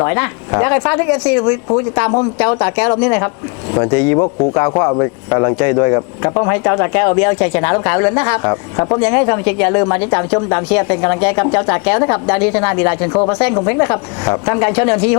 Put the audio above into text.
ร้อยนะ ครับ อยากให้ฝากถึงFC ผู้ติดตามผมเจ้าตาแก้วรอบนี้หน่อยครับ วันที่26กูกาวคว้าเป็นกำลังใจด้วยครับ ครับผมให้เจ้าตาแก้วเอาเบี้ยวชัยชนะลูกขาวเลยนะครับ ครับ ครับผมยังให้สมาชิกอย่าลืมมาติดตามชมตามเชียร์เป็นกำลังใจกับเจ้าตาแก้วนะครับดาวที่ธนาบิลาชนโคพระแซงคงเพ่งนะครับ ครับ ทำการชนในวันที่